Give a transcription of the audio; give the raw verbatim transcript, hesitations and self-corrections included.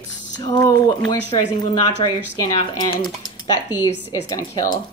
So moisturizing, will not dry your skin out, and that Thieves is gonna kill.